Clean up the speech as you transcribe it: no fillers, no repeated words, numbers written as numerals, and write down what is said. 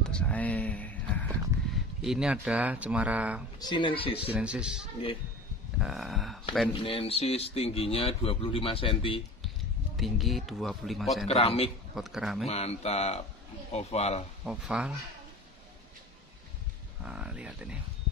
Terus nah, ini ada cemara sinensis. Sinensis. Nggih. Sinensis tingginya 25 cm. Tinggi 25 pot cm. Keramik. Pot keramik. Mantap. Oval. Oval. Nah, lihat ini.